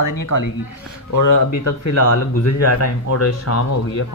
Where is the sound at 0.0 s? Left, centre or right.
Left.